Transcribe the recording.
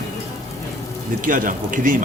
느끼하지 않고 기름이.